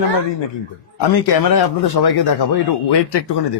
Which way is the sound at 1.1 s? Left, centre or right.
Left.